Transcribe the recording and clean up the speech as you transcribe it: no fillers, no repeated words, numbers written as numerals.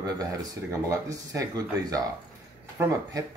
I've ever had is sitting on my lap. This is how good these are. From a pet.